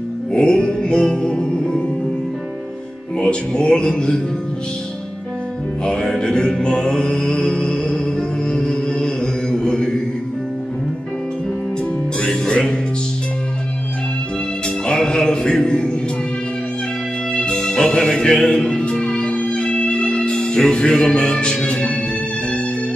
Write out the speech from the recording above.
Oh, more, much more than this, I did it my way. Regrets, I've had a few, but then again, too few to mention.